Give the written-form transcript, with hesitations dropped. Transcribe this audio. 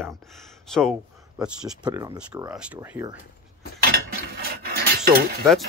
Down. So let's just put it on this garage door here. So that's